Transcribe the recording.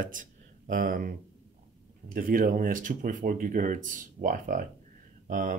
The Vita only has 2.4 gigahertz Wi-Fi.